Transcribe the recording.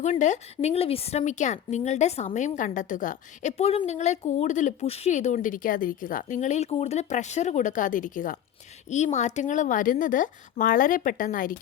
അതുകൊണ്ട് നിങ്ങൾ വിശ്രമിക്കാൻ നിങ്ങളുടെ സമയം കണ്ടെത്തുക. എപ്പോഴും നിങ്ങളെ കൂടുതൽ പുഷ് ചെയ്തുകൊണ്ടിരിക്കാതിരിക്കുക. നിങ്ങളിൽ കൂടുതൽ പ്രഷർ കൊടുക്കാതിരിക്കുക. ഈ മാറ്റങ്ങൾ വരുന്നത് വളരെ പെട്ടെന്നായിരിക്കും.